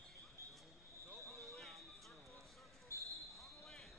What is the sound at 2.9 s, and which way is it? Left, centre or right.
Basketball bounce, left.